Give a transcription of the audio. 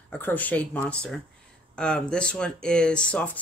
A crocheted monster. This one is Soft.